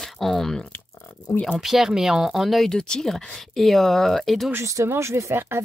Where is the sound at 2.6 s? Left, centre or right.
Centre.